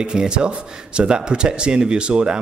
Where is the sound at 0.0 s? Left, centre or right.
Right.